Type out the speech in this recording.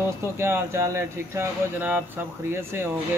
दोस्तों, क्या हाल चाल है? ठीक ठाक हो जनाब? सब खैरियत से होंगे।